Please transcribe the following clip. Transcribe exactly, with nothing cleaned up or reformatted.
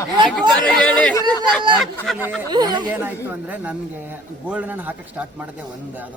Actually ನನಗೇನಾಯ್ತು ಅಂದ್ರೆ, ನನಗೆ gold ನಾನು ಹಾಕಕ್ ಸ್ಟಾರ್ಟ್ ಮಾಡಿದೆ ಒಂದು. ಅದು.